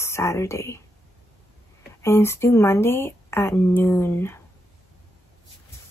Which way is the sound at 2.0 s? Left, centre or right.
Centre.